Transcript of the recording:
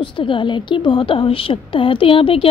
पुस्तकालय की बहुत आवश्यकता है। तो यहाँ पे क्या